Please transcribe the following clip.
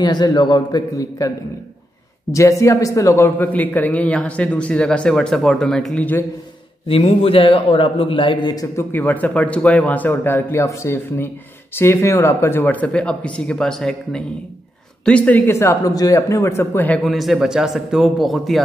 यहाँ से log out पे क्लिक कर देंगे। जैसे ही आप इस पे लॉग आउट पे क्लिक करेंगे, यहाँ से दूसरी जगह से व्हाट्सएप ऑटोमेटिकली जो है रिमूव हो जाएगा और आप लोग लाइव देख सकते हो कि व्हाट्सएप हट चुका है वहाँ से और डायरेक्टली आप सेफ हैं और आपका जो व्हाट्सएप है अब किसी के पास हैक नहीं है। तो इस तरीके से आप लोग जो है अपने व्हाट्सएप को हैक होने से बचा सकते हो बहुत ही।